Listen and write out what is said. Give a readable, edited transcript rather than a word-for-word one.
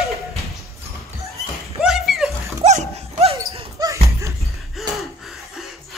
Corre, filha! Corre! Corre! Corre!